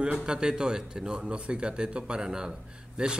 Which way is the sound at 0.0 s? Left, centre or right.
Centre.